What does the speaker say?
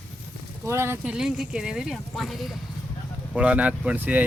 ભોળાનાથની લિંક કે રે. ભોળાનાથ પણ છે.